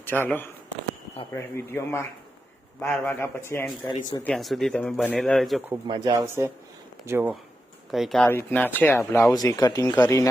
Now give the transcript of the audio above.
ચાલો, આપણે વિડીયોમાં 12 વાગ્યા પછી એન્ડ કરીશું. ત્યાં સુધી તમે બનેલા રહેજો, ખૂબ મજા આવશે. જુઓ, કંઈક આ રીતના છે આ બ્લાઉઝ એ કટિંગ કરીને.